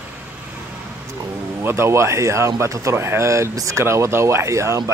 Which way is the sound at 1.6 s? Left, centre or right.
Right.